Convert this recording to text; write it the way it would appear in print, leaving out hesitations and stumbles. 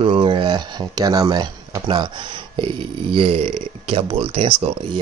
क्या नाम है अपना, ये क्या बोलते हैं इसको, ये।